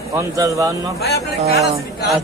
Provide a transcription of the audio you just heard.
50 52।